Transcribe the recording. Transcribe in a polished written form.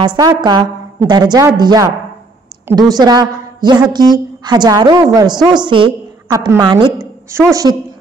भाषा का दर्जा दिया। दूसरा यह कि हजारों वर्षों से अपमानित, शोषित।